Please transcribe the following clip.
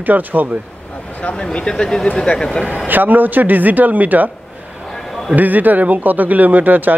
Charge হবে। সামনে মিটারটা যদি একটু দেখাতেন। সামনে হচ্ছে digital meter, digital এবং কত কিলোমিটার।